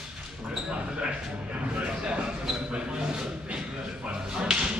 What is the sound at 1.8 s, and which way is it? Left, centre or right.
Speech, right.